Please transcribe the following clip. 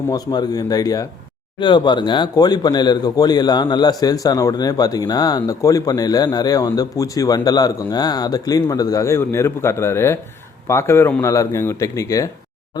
மோசமாக இருக்குங்க இந்த ஐடியா. வீடியோவில் பாருங்கள், கோழி பண்ணையில் இருக்க கோழியெல்லாம் நல்லா சேல்ஸ் ஆன உடனே பார்த்தீங்கன்னா அந்த கோழி பண்ணையில் நிறைய வந்து பூச்சி வண்டெல்லாம் இருக்குங்க. அதை க்ளீன் பண்ணுறதுக்காக இவர் நெருப்பு காட்டுறாரு. பார்க்கவே ரொம்ப நல்லா இருக்குங்க எங்கள் டெக்னிக்கு.